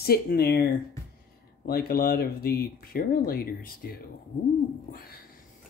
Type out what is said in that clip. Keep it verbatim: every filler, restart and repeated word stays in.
Sitting there like a lot of the Purolators do. Ooh.